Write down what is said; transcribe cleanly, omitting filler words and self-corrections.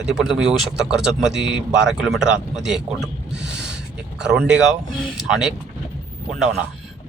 कधी पण तुम्ही येऊ शकता. कर्जतमध्ये 12 किलोमीटर आतमध्ये आहे एक खरवंडी गाव आणि एक कोंढावणा.